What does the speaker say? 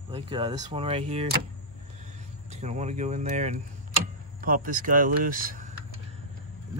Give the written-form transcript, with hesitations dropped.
Like this one right here. You're gonna want to go in there and pop this guy loose. And